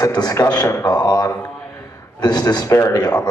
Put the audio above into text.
Discussion on this disparity on the